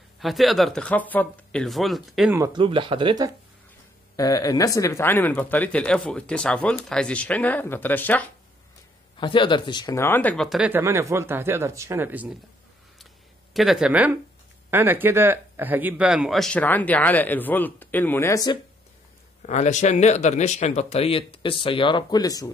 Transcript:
هتقدر تخفض الفولت المطلوب لحضرتك. الناس اللي بتعاني من بطارية الافو 9 فولت عايز يشحنها، البطارية الشحن هتقدر تشحنها. عندك بطارية 8 فولت هتقدر تشحنها بإذن الله. كده تمام. أنا كده هجيب بقى المؤشر عندي على الفولت المناسب علشان نقدر نشحن بطارية السيارة بكل سهولة.